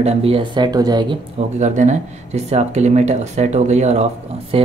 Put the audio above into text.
MB है, set हो जाएगी। ओके कर देना है, जिससे आपकी लिमिट सेट हो गई है और ऑफ सेव।